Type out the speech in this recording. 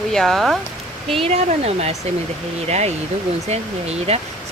고요. 헤이라라는 말씀인데 헤이라 이두군생 헤이라.